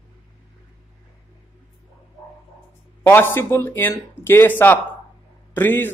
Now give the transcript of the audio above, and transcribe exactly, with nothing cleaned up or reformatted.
Possible in case of trees.